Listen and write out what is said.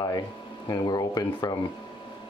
And we're open from